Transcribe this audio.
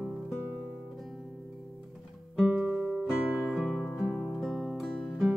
(no speech)